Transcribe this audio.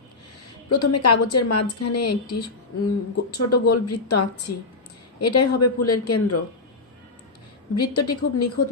প্রথমে কাগজের মাঝখানে একটি ছোট গোল বৃত্ত আঁকছি। এটাই হবে ফুলের কেন্দ্র। বৃত্তটি খুব নিখুঁত।